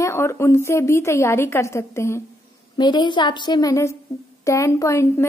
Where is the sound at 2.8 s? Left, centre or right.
Left.